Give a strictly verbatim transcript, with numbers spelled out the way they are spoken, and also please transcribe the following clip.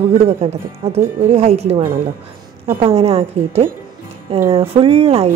വീട് വെക്കേണ്ടത്, അത് ഒരു ഹൈറ്റിൽ വേണമല്ലോ. അപ്പോൾ അങ്ങനെ ആക്കിയിട്ട് ഫുള്ളായി.